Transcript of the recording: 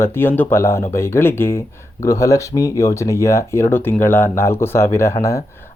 ಪ್ರತಿಯೊಂದು ಫಲಾನುಭವಿಗಳಿಗೆ ಗೃಹಲಕ್ಷ್ಮಿ ಯೋಜನೆಯ 2 ತಿಂಗಳ 4,000 ಹಣ.